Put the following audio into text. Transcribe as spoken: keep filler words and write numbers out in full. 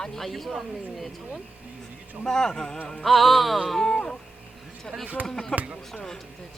아, 이소라 선배님의 청혼? 아, 아. 자, 이소라 선배님 목소리 어떻게 되지?